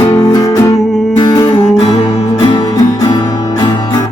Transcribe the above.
(no speech)